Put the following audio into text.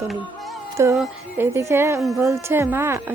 তো এদিকে বলছে মা।